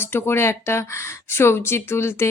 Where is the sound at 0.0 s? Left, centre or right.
Left.